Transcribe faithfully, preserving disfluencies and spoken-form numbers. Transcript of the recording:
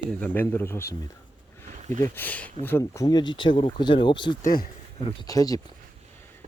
일단 만들어 줬습니다. 이제 우선 궁여지책으로 그 전에 없을 때 이렇게 개집.